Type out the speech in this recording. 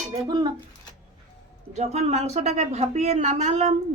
দেখুন, যখন মাংসটাকে ভাপিয়ে নামালাম।